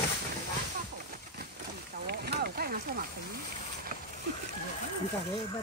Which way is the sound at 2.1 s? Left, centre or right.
Right.